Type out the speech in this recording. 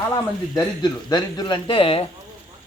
చాలామంది దరిద్రులు అంటే.